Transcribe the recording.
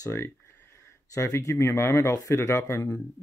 So if you give me a moment, I'll fit it up and